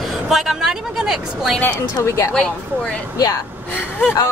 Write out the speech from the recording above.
Like, I'm not even gonna explain it until we get home. Wait for it. Yeah.